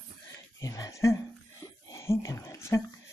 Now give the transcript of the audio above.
¿Qué pasa? ¿Qué pasa?